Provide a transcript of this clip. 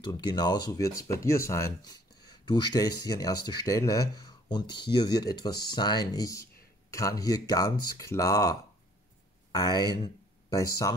Und genauso wird es bei dir sein. Du stellst dich an erste Stelle und hier wird etwas sein. Ich kann hier ganz klar ein Beisammensein.